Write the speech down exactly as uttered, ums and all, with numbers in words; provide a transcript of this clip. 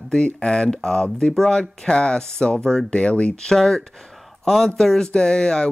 the end of the broadcast. Silver daily chart. On Thursday, I